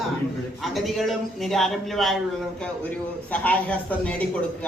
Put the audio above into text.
അഗതികളും നിരാലംബരുമായുള്ളവർക്ക് ഒരു സഹായഹസ്തം നേടിക്കൊടുക്കുക.